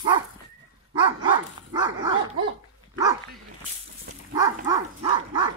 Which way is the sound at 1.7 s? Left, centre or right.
Centre.